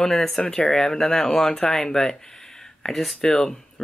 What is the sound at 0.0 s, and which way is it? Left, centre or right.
Speech, centre.